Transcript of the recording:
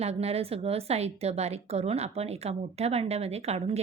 लागणारं सगळं साहित्य बारीक करून आपण एका मोठ्या भांड्यामध्ये काढून.